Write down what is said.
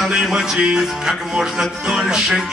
Мотив как можно дольше.